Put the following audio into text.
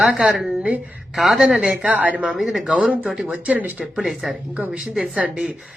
కళాకారుల్ని కాదనలేక ఆయన మా మీద గౌరవంతో వచ్చి 2 స్టెప్పులు వేశారు. ఇంకో విషయం తెలుసా అండి,